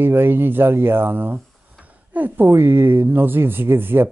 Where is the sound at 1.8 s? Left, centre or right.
Right.